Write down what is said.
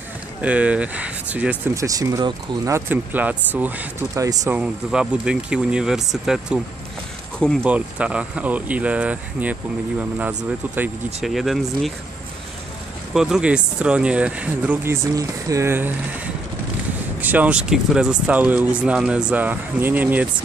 W 1933 roku na tym placu tutaj są dwa budynki Uniwersytetu Humboldta, o ile nie pomyliłem nazwy. Tutaj widzicie jeden z nich. Po drugiej stronie drugi z nich. Książki, które zostały uznane za nieniemieckie.